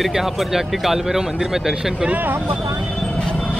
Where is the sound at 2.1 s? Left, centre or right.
Right.